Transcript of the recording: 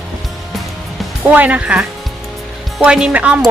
กล้วยนะคะ กล้วยนี่แม่อ้อมบ